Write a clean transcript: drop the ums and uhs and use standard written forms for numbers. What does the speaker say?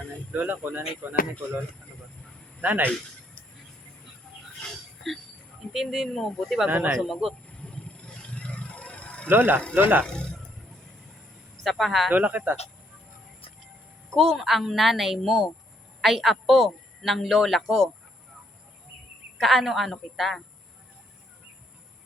Lola ko, nanay ko, nanay ko, lola. Ano ba? Nanay. Intindihin mo mabuti bago ka Nanay. Sumagot. Lola, lola. Isa pa ha. Lola kita. Kung ang nanay mo ay apo ng lola ko, kaano-ano kita?